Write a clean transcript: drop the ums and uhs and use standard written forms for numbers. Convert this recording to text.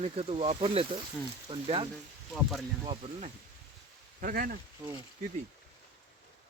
खत वापरले तर पण बॅग वापरले नाही. वापरलं नाही. फरक आहे ना? हो. किती?